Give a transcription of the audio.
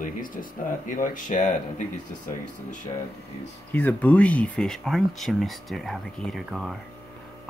He's just not, he likes shad. I think he's just so used to the shad. He's a bougie fish, aren't you, Mr. Alligator Gar?